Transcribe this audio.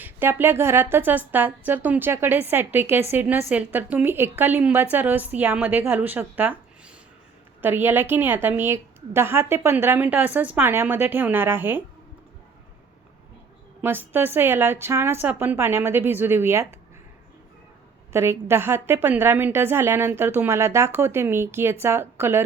ते आपल्या घरातच असतात. जर तुमच्याकडे सायट्रिक ॲसिड नसेल तर तुम्ही एका लिंबाचा रस यामध्ये घालू शकता. तर याला की नाही आता मी एक 10 ते 15 मिनटं असंच पाण्यामध्ये ठेवणार आहे. मस्त असं याला छान असं आपण पाण्यामध्ये भिजू देऊयात. तर एक 10 ते 15 मिनटं झाल्यानंतर तुम्हाला दाखवते मी की याचा कलर.